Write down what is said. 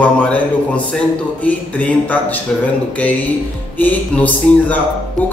Amarelo com 130, descrevendo o QI, e no cinza o